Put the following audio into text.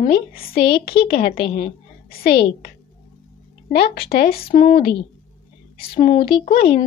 में शेक ही कहते हैं, शेक। नेक्स्ट है स्मूदी। स्मूदी को